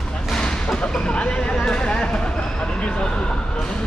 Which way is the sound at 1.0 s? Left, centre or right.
Left.